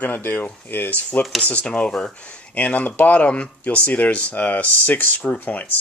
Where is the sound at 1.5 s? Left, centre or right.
Centre.